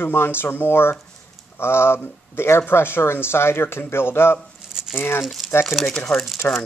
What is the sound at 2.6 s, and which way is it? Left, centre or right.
Speech, left.